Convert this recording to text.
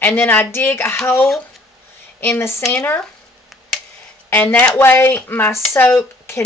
And then I dig a hole in the center, and that way my soap can